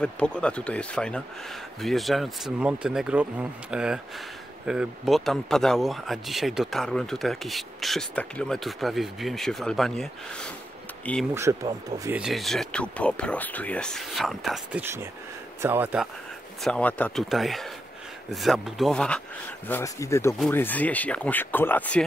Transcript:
Pogoda tutaj jest fajna. Wyjeżdżając z Montenegro, bo tam padało, a dzisiaj dotarłem tutaj jakieś 300 km, prawie wbiłem się w Albanię i muszę wam powiedzieć, że tu po prostu jest fantastycznie. Cała ta tutaj zabudowa. Zaraz idę do góry zjeść jakąś kolację.